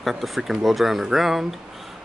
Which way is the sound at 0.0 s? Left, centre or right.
Centre.